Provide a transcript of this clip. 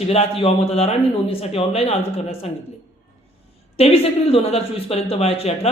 शिबिरात युवा मतदारांनी नोंदणीसाठी ऑनलाईन अर्ज करण्यास सांगितले. 23 एप्रिल 2024 पर्यंत वयाची 18.